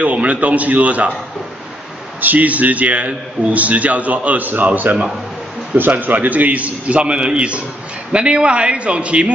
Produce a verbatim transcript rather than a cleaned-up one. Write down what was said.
我们的东西多少？七十减五十叫做二十毫升嘛，就算出来，就这个意思，就上面的意思。那另外还有一种题目。